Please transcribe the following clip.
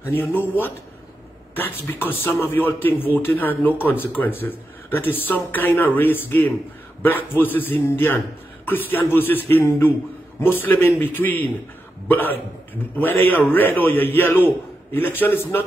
And you know what? That's because some of you all think voting had no consequences. That is some kind of race game. Black versus Indian, Christian versus Hindu, Muslim in between. Whether you're red or you're yellow, election is not